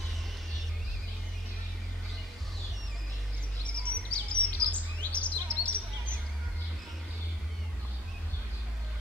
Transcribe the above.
(no speech)